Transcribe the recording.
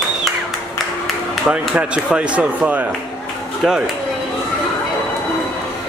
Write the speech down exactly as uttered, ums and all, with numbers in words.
Don't catch your face on fire. Go.